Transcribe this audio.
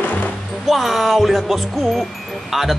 Wow, lihat bosku, ada